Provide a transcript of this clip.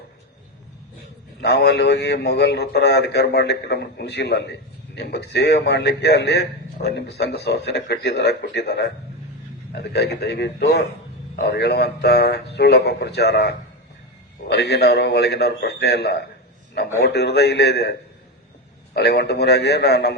ನಾವು ಅಲ್ಲಿ ಹೋಗಿ ಮೊಘಲರ ತರ ಅಧಿಕಾರ ಮಾಡ್ಲಿಕ್ಕೆ ನಮ್ಗೆ ಕುಣಿಸಿಲ್ಲ. ಅಲ್ಲಿ ನಿಮಗೆ ಸೇವೆ ಮಾಡ್ಲಿಕ್ಕೆ ಅಲ್ಲಿ ಅದು ನಿಮ್ಮ ಸಂಘ ಸಂಸ್ಥೆನ ಕಟ್ಟಿದ್ದಾರೆ, ಕೊಟ್ಟಿದ್ದಾರೆ. ಅದಕ್ಕಾಗಿ ದಯವಿಟ್ಟು ಅವ್ರು ಹೇಳುವಂತ ಸುಳ್ಳು ಅಪಪ್ರಚಾರ, ಹೊರಗಿನವರು ಒಳಗಿನವ್ರ ಪ್ರಶ್ನೆ ಇಲ್ಲ. ನಮ್ಮ ಓಟ್ ಇರೋದೇ ಇಲ್ಲೇ ಇದೆ. ಹಳೆ ಒಂಟಮೂರಾಗೆ ನಮ್ಮ.